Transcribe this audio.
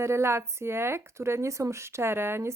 Relacje, które nie są szczere, nie